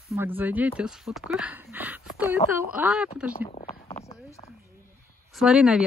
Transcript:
Макс, зайди, я тебя сфоткаю. Стой там. А, подожди. Смотри наверх.